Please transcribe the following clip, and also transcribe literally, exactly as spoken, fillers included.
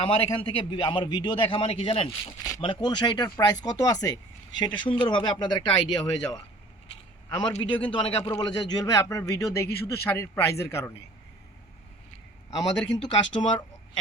আমার এখান থেকে আমার ভিডিও দেখা মানে কি জানেন, মানে কোন শাড়িটার প্রাইস কত আছে সেটা সুন্দরভাবে আপনাদের একটা আইডিয়া হয়ে যাওয়া। আমার ভিডিও কিন্তু অনেক আপুরা বলে যে জুয়েল ভাই আপনার ভিডিও দেখি শুধু শাড়ির প্রাইসের কারণে। আমাদের কিন্তু কাস্টমার।